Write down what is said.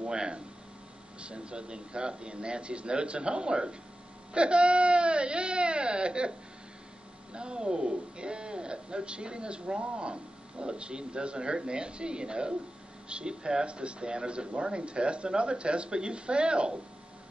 When? Since I've been copying Nancy's notes and homework. Yeah! No, yeah, no, cheating is wrong. Well, cheating doesn't hurt Nancy, you know. She passed the standards of learning test and other tests, but you failed.